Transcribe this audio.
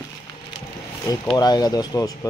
एक और आएगा दोस्तों उस पर।